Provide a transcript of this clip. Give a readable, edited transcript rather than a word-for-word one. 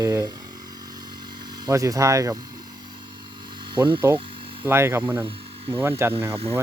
ว่าสิถ่ายครับ ฝนตกไล่ครับมื้อนั้น มื้อวันจันทร์นะครับ มื้อวัน